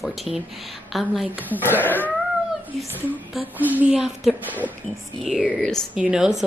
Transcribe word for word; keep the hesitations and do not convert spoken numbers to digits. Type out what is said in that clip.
fourteen. I'm like, girl, you still fuck with me after all these years, you know? So.